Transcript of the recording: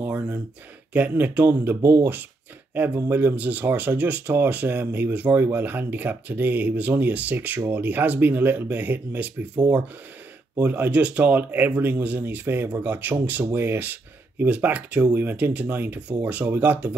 Morning, getting it done, the boat, Evan Williams' horse. I just thought he was very well handicapped today. He was only a 6-year-old. He has been a little bit hit and miss before, but I just thought everything was in his favour. Got chunks of weight. He was back two. He went into 9-4. So we got the